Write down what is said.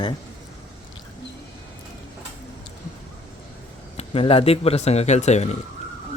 ಎಲ್ಲ ಅಧಿಕ ಪ್ರಸಂಗ ಕೆಲಸ ಇವನಿಗೆ.